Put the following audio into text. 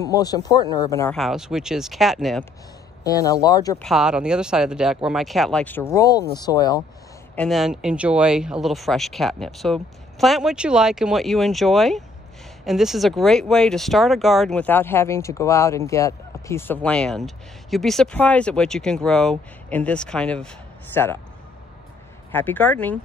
Most important herb in our house, which is catnip, in a larger pot on the other side of the deck where my cat likes to roll in the soil and then enjoy a little fresh catnip. So plant what you like and what you enjoy. And this is a great way to start a garden without having to go out and get a piece of land. You'll be surprised at what you can grow in this kind of setup. Happy gardening.